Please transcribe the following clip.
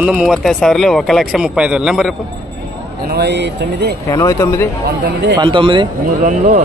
35,000, 1,35,000. Number రేపు. 89. 89. 19. 19. 32.